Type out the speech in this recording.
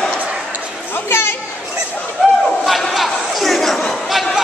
Okay.